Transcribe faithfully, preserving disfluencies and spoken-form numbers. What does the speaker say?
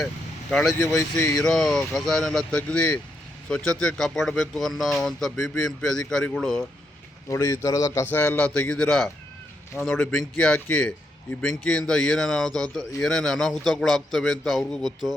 ಕಾಳಜಿ ವಹಿಸಿ ಇರೋ ಕಸನೆಲ್ಲ ತೆಗ್ದು ಸ್ವಚ್ಛತೆ ಕಾಪಾಡಬೇಕು ಅನ್ನೋ ಅಂಥ B B M P ಅಧಿಕಾರಿಗಳು ನೋಡಿ ಈ ಥರದ ಕಸ ಎಲ್ಲ ತೆಗೆದಿರ ನೋಡಿ ಬೆಂಕಿ ಹಾಕಿ ಈ ಬೆಂಕಿಯಿಂದ ಏನೇನು ಅನಾಹುತ ಏನೇನು ಅನಾಹುತಗಳು ಆಗ್ತವೆ ಅಂತ ಅವ್ರಿಗೂ ಗೊತ್ತು.